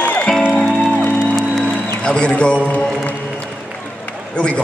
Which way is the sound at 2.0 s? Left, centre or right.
Left.